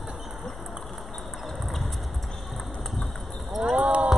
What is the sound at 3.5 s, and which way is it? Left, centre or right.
Clip-clop, centre.